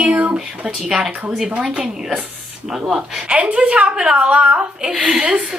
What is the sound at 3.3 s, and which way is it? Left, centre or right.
Speech, right.